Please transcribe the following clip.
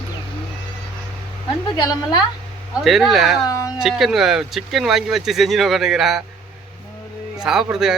அன்பு கிளம்பலாம். தெரியல. சிக்கன் வாங்கி வச்சு செஞ்சுன்னு உட்காந்துக்கிறேன் சாப்பிட்றதுக்காக.